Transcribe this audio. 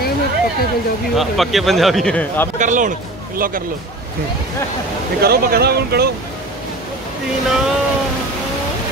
पक्के पंजाबी। हाँ, पक्के पंजाबी हैं। आप कर लो, लो कर लो, करो पक्का साहब, करो।